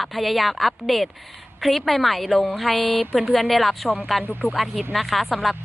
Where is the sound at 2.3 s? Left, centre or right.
Left.